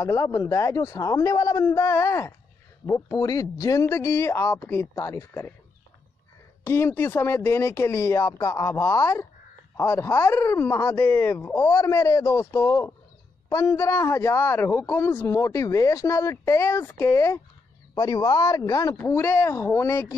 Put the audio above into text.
अगला बंदा है, जो सामने वाला बंदा है, वो पूरी जिंदगी आपकी तारीफ करे। कीमती समय देने के लिए आपका आभार। हर हर महादेव। और मेरे दोस्तों, 15,000 हुकुम्स मोटिवेशनल टेल्स के परिवार गण पूरे होने की।